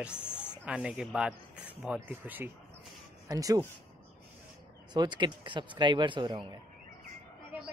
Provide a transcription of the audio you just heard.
आने के बाद बहुत ही खुशी। अंशु, सोच के सब्सक्राइबर्स हो रहे होंगे।